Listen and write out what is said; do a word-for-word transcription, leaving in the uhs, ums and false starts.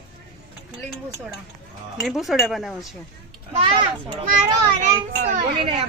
લીંબુ સોડા. લીંબુ સોડા બનાવો છો? મારો ઓરેન્જ સોડા.